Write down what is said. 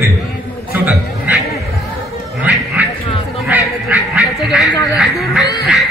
Shooter. त्याचं जेवण झालं.